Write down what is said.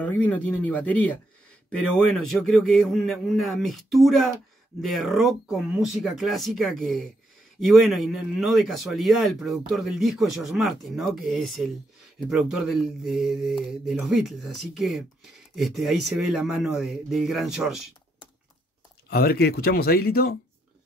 Rigby no tiene ni batería. Pero bueno, yo creo que es una mixtura de rock con música clásica que... Y bueno, y no de casualidad el productor del disco es George Martin, ¿no? Que es el productor de los Beatles. Así que ahí se ve la mano del gran George. A ver qué escuchamos ahí, Lito.